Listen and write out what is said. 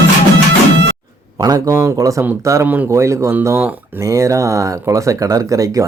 வணக்கம். குலசை முத்தாரம்மன் கோயிலுக்கு வந்தோம். நேராக குலசை கடற்கரைக்கு.